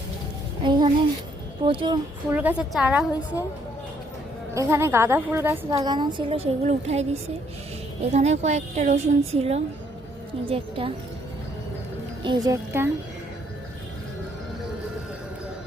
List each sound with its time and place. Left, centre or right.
0.6 s a child's voice: centre
2.3 s a woman's voice: centre
4.5 s a woman's voice: centre
12.2 s a woman's voice: centre